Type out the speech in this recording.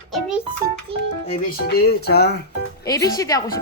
A B C D. A B C D. 자. ABCD 하고 싶어.